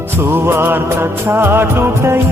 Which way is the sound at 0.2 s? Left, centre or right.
Right.